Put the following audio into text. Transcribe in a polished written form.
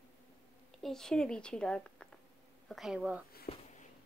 It shouldn't be too dark. Okay, well.